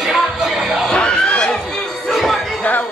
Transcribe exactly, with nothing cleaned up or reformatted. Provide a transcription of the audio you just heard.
That was crazy. That was